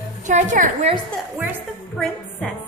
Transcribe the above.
Char Char, where's the princess?